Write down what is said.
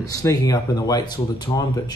Sneaking up in the weights all the time, but